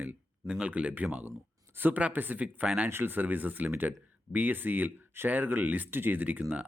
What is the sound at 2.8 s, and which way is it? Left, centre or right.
Speech, right.